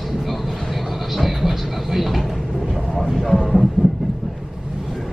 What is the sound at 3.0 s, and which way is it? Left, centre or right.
Speech, centre.